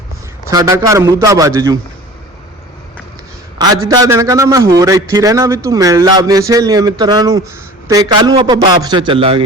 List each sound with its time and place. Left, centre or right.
0.5 s speech: centre
3.8 s a man's voice: centre